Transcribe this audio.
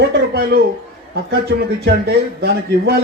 కోట్ల రూపాయలు అక్కాచెల్లెళ్ళకి ఇచ్చారంటే దానికి ఇవ్వాలి.